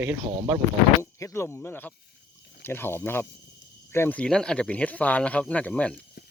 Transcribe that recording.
เห็ดหอมบ้านผมของเห็ดลมนั่นแหละครับ เห็ดหอมนะครับ แต้มสีนั้นอาจจะเป็นเห็ดฟานนะครับ น่าจะแม่น